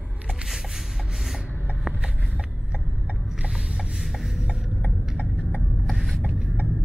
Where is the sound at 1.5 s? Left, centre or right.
Left.